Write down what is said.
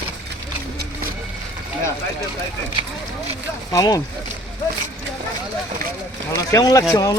মামুন, কেমন লাগছে মামুন?